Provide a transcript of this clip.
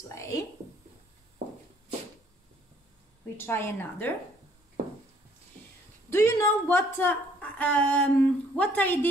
Way. We try another. Do you know what I